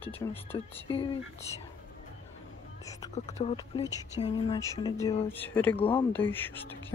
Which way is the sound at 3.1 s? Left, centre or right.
Left.